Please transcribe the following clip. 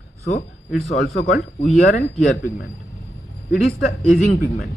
So it's also called wear and tear pigment. It is the aging pigment.